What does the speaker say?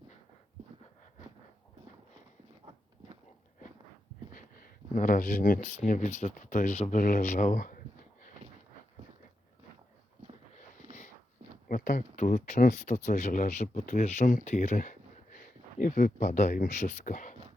Na razie nic nie widzę tutaj, żeby leżało. A tak, tu często coś leży, bo tu jeżdżą tiry i wypada im wszystko.